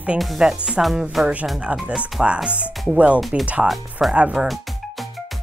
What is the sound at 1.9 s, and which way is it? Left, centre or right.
Speech, centre.